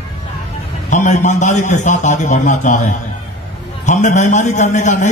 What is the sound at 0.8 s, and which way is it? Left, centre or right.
A man's voice, left.